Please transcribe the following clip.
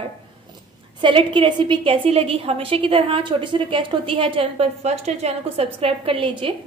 Salad की recipe कैसी लगी? हमेशा की तरह छोटी सी रिक्वेस्ट होती है, चैनल पर फर्स्ट चैनल को सब्सक्राइब कर लीजिए।